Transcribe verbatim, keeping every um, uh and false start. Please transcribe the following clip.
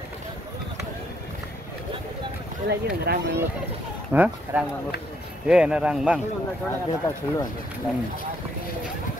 यसलाई के भन्छ? राङभाङ। हँ? राङभाङ। ए होइन, राङभाङ। ठुलो हुन्छ। उम्।